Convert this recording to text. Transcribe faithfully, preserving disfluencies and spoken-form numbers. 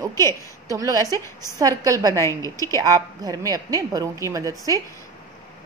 Okay, तो हम लोग ऐसे सर्कल बनाएंगे, ठीक है। आप घर में अपने बड़ों की मदद से।